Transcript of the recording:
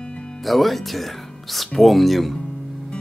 Давайте вспомним.